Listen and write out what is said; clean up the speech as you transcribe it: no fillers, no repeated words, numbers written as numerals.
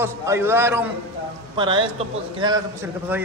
Ayudaron para esto, pues que se haga posible. ¿Qué pasó ahí?